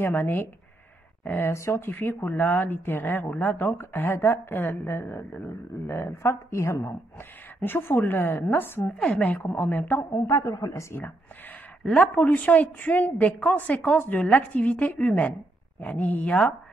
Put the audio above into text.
Année scientifique ولا littéraire ولا، donc هذا الفرض يهمهم. نشوفوا النص نفهمه لكم en même temps ومن بعد نروحوا الأسئلة. La pollution est une des conséquences de l'activité humaine. يعني هي.